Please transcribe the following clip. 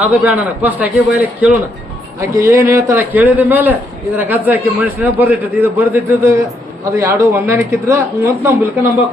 ಅದು ಬೇಡ, ನನಗೆ ಫಸ್ಟ್ ಆಕೆ ಬಾಯಲ್ಲಿ ಕೇಳೋಣ. ಆಕೆ ಏನು ಹೇಳ್ತಾಳ ಕೇಳಿದ ಮೇಲೆ ಇದ್ರ ಗಜ್ಜ ಆಕೆ ಮನುಷ್ಯನ ಬರ್ದಿಟ್ಟದ್ದು. ಇದು ಬರ್ದಿಟ್ಟದ್ದು ಅದು ಎರಡು ಹೊಂದಾಣಿಕಿದ್ರ ಹ್ಞೂ ಅಂತ ನಂಬಲ್ಕ ನಂಬಕ್.